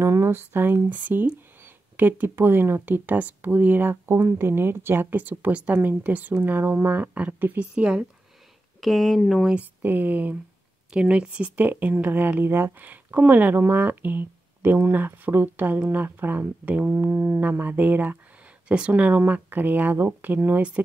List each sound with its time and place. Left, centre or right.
0.0 s speech: right; by 8.1 s centre
8.8 s speech: centre
9.5 s speech: centre